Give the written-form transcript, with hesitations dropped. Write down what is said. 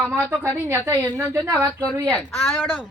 આમાં તો ખરી ને તો એમને તો ના વાત કરું યાર. આ હેડો.